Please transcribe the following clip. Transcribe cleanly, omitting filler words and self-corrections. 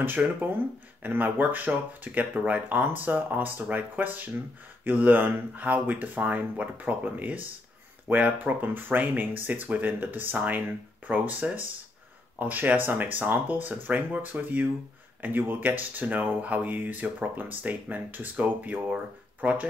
Schöneboom, and in my workshop To Get the Right Answer, Ask the Right Question, you'll learn how we define what a problem is, where problem framing sits within the design process. I'll share some examples and frameworks with you, and you will get to know how you use your problem statement to scope your project.